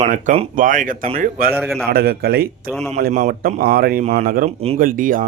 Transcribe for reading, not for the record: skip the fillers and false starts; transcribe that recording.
வணக்கம். வாழ்க தமிழ், வளர்க நாடகக்கலை. திருவண்ணாமலை மாவட்டம் ஆரணி மாநகரம் உங்கள் டி.